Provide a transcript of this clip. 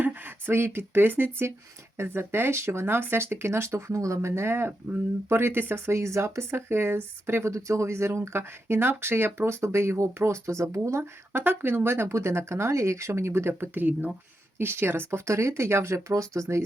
Своїй підписниці за те, що вона все ж таки наштовхнула мене поритися в своїх записах з приводу цього візерунка. Інакше я просто би його просто забула. А так він у мене буде на каналі, якщо мені буде потрібно. І ще раз повторити, я вже просто.